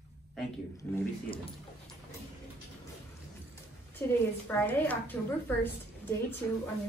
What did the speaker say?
Thank you. You may be seated. Today is Friday, October 1st, day 2 on your